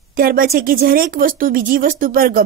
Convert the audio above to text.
ત્યારબાદ છે કે જ્યારે એક વસ્તુ બીજી વસ્તુ પર